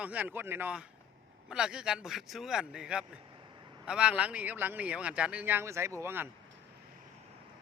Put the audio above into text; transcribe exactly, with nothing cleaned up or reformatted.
เฮือนคนนี่เนาะ มันละคือกันเบิดสูเฮือนนี่ครับ ระหว่างหลังนี้กับหลังนี้ว่างั้นจานอึ้งย่างไปใส่บัวว่างั้น